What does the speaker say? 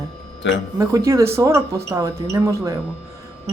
Те. Ми хотіли 40 поставити, неможливо.